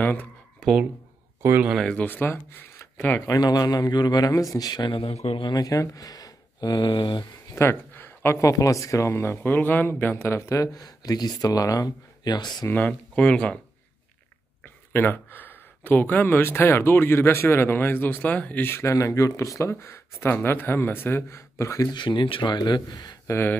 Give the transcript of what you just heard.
Pol qo'yilgan, aziz do'stlar. Так, aynalarni ham ko'rib beramiz. Necha aynadan qo'yilgan ekan. Так, akvaplastik ramidan qo'yilgan. Bu yon tarafda registrlar ham yaxshisidan qo'yilgan. Mana tok hamma o'zi tayyor, to'g'ri kirib yashayveradi, aziz do'stlar. Eshiklarni ham ko'rib turibsizlar. Standart hammasi bir xil, shunday chiroyli.